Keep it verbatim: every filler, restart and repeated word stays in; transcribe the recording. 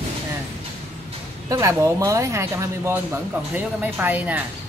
À. Tức là bộ mới hai trăm hai mươi vôn vẫn còn thiếu cái máy phay nè.